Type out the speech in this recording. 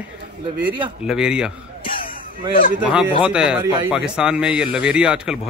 लवेरिया? लवेरिया वहाँ बहुत है पाकिस्तान में, ये लवेरिया आजकल बहुत।